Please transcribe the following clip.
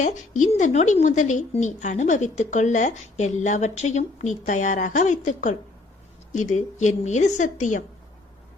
இந்த நொடி முதலே நீ அனுபவித்துக் கொள்ள எல்லாவற்றையும் நீ தயாராக வைத்துக்கொள். இது என் மீது சத்தியம்.